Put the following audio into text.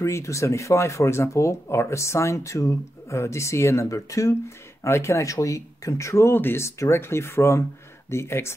to 75, for example, are assigned to DCA number 2. And I can actually control this directly from the X.